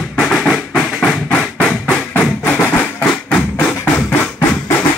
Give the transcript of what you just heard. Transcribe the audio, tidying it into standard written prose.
(no speech)